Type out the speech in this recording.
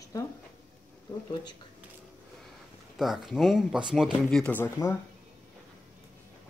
Что? Платочек. Так, ну, посмотрим вид из окна.